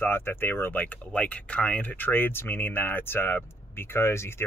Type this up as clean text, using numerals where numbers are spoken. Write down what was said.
Thought that they were like kind trades, meaning that because Ethereum